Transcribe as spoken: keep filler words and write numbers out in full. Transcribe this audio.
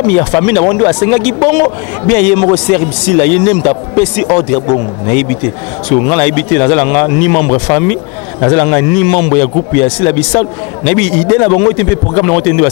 Ya famille na bango nde basengaki bongo bien, ye moko sœur Sila, ye nde moto apesi ordre bongo, nayebi te. So nga nayebi te, nazala nga ni membre ya famille, nazala nga ni membre ya groupe ya Sila Bisalu, nayebi idée na bango te mpe programme na bango te nde.